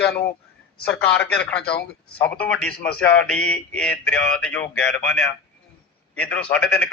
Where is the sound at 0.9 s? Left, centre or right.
Centre.